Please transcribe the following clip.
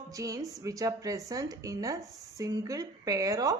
Genes which are present in a single pair of